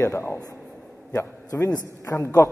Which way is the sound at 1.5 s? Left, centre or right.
Left.